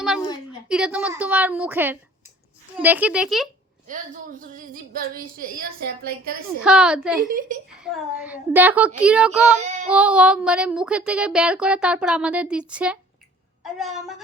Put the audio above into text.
এটা তোমার মুখের। দেখি দেখি। হ্যাঁ, দেখো কিরকম ও ও মানে মুখের থেকে বের করে তারপর আমাদের দিচ্ছে।